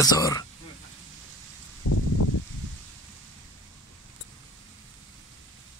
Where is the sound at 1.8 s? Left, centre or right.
Left.